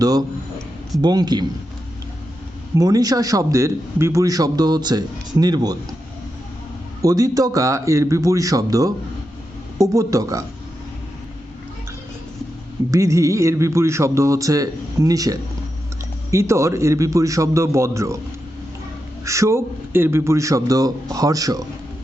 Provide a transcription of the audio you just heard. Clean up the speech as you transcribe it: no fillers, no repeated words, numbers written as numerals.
বঙ্কিম। মনীষা শব্দের বিপরীত শব্দ হচ্ছে নির্বোধ। অধিত্যকা এর বিপরীত শব্দ উপত্যকা। বিধি এর বিপরীত শব্দ হচ্ছে নিষেধ। ইতর এর বিপরীত শব্দ ভদ্র। শোক এর বিপরীত শব্দ হর্ষ।